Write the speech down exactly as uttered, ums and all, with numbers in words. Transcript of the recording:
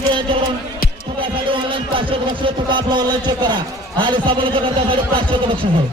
यांच्याकडून तुकासाठी ऑनलाईन पाचशे बक्षीस. तुका आपलं ऑनलाईन चेक करा आणि समालोचक करण्यासाठी पाचशे बक्षीस आहे.